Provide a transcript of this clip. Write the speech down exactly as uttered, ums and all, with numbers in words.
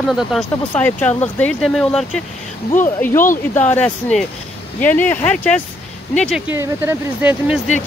Da danışdı. Bu sahibkarlıq deyil. Demək olar ki, bu yol idarəsini, yəni hər kəs necə ki möhtərəm prezidentimiz deyir ki,